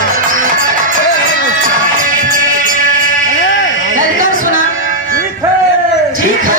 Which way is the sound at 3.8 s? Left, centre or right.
Right.